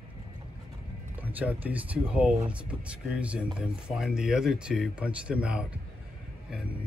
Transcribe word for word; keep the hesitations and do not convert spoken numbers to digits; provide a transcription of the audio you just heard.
Punch out these two holes, put screws in them, find the other two, punch them out, and